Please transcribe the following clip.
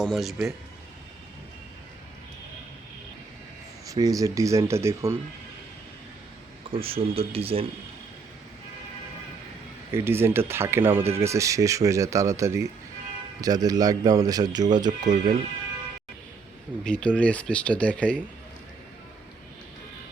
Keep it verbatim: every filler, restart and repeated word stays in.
কম আসবে। ফ্রিজের ডিজাইনটা দেখুন, খুব সুন্দর ডিজাইন। এই ডিজাইনটা থাকে না আমাদের কাছে, শেষ হয়ে যায় তাড়াতাড়ি। যাদের লাগবে আমাদের সাথে যোগাযোগ করবেন। ভিতরের স্পেসটা দেখাই।